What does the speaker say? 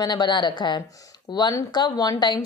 मैंने बना रखा है। 1 का 1 टाइम।